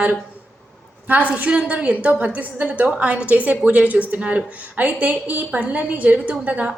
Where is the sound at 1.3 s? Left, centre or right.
Right.